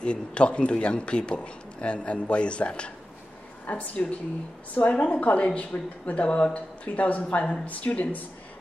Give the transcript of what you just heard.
In talking to young people, and why is that? Absolutely. So I run a college with about 3,500 students.